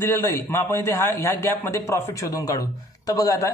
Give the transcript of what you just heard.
दिलेलं राहील. मग आपण इथे ह्या गॅपमध्ये प्रॉफिट शोधून काढू. तर बघा आता.